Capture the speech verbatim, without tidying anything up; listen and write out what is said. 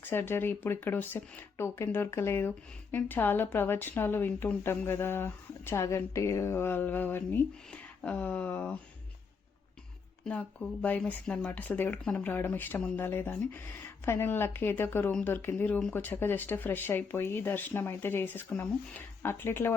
Surgery ఇప్పుడు ఇక్కడ వస్తే టోకెన్ దొరకలేదు. మేము చాలా ప్రవచనాలు వింటూ ఉంటాం కదా చాగంటి వాళ్ళవన్నీ. ఆ, నాకు భయం వేసింది అనమాట, అసలు దేవుడికి మనం రావడం ఇష్టం ఉందా లేదా అని. ఫైనల్ లక్కీ అయితే ఒక రూమ్ దొరికింది. రూమ్కి వచ్చాక జస్ట్ ఫ్రెష్ అయిపోయి దర్శనం అయితే చేసేసుకున్నాము. అట్లా ఇట్లా.